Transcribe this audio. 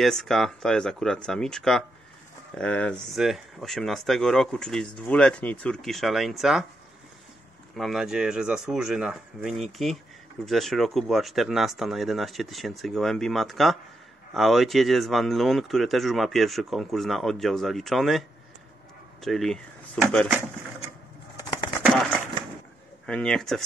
Niebieska, to jest akurat samiczka z 18 roku, czyli z dwuletniej córki szaleńca. Mam nadzieję, że zasłuży na wyniki. Już w zeszłym roku była 14 na 11 tysięcy gołębi matka. A ojciec jest Van Loon, który też już ma pierwszy konkurs na oddział zaliczony. Czyli super. Ach, nie chcę.